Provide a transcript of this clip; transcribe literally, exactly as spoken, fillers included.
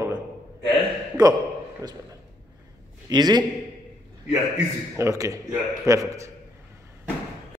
Problem. Eh? Go. بسم الله. Easy? Yeah, easy. Okay. Yeah. Perfect.